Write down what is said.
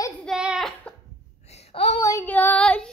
It's there. Oh my gosh.